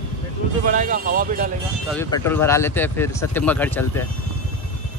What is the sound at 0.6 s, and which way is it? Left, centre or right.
Speech, right.